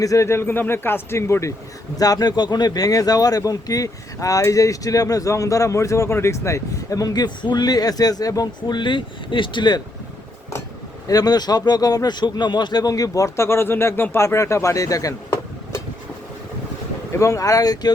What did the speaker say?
নিচে এটা কিন্তু আপনার কাস্টিং বডি, যা আপনি কখনোই ভেঙে যাওয়ার এবং কি এই যে স্টিলে আপনার জং ধরা মরিচে যাওয়ার কোনো রিস্ক নাই, এবং কি ফুললি এসএস এবং ফুললি স্টিলের। এর মধ্যে সব রকম আপনার শুকনো মশলা এবং কি ভর্তা করার জন্য একদম পারফেক্ট একটা বাড়ি দেখেন। এবং আর কেউ।